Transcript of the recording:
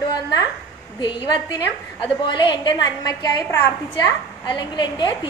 കൊണ്ടുവന്ന ദൈവത്തിനും അതുപോലെ എന്റെ നന്മയ്ക്കായി പ്രാർത്ഥിച്ച അല്ലെങ്കിൽ എന്റെ.